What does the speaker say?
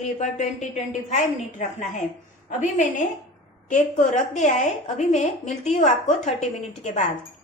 पर 20-25 मिनट रखना है। अभी मैंने केक को रख दिया है। अभी मैं मिलती हूँ आपको 30 मिनट के बाद।